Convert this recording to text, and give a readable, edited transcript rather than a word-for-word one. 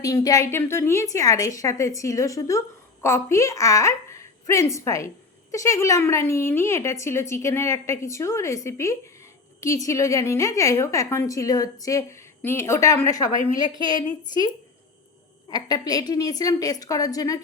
তিনটে আইটেম তো নিয়েছি, আর এর সাথে ছিল শুধু কফি আর ফ্রেঞ্চ ফ্রাই। তো সেগুলো আমরা নিয়ে নিই। এটা ছিল চিকেনের একটা কিছু রেসিপি, কী ছিল জানি না, যাই হোক এখন ছিল হচ্ছে নিয়ে ওটা আমরা সবাই মিলে খেয়ে নিচ্ছি। একটা প্লেটই নিয়েছিলাম টেস্ট করার জন্য।